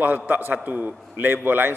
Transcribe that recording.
letak satu level lain.